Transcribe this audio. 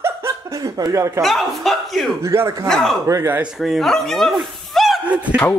No, you got to come. No, fuck you. You got to come. No. We're going to get ice cream. I don't give a fuck. How